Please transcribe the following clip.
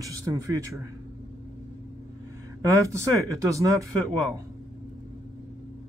Interesting feature. And I have to say, it does not fit well.